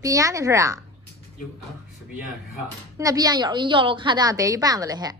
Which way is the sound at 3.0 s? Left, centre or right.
Centre.